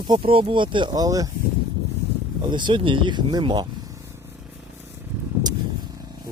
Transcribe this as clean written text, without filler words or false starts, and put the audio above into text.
Попробувати, але сьогодні їх нема.